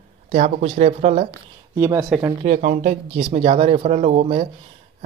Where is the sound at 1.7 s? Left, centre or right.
Centre.